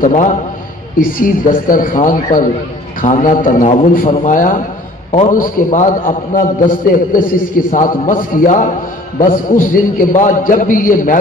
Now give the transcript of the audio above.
इसी दस्तरखान पर खाना तनावुल फरमाया और उसके बाद अपना दस्ते अक़दस इसके साथ मस किया। बस उस दिन के बाद जब भी ये।